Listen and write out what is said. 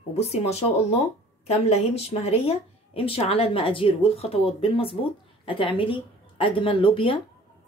وبصي ما شاء الله كاملة اهي مش مهريه. امشي على المقادير والخطوات بالمظبوط هتعملي أجمل لوبيا.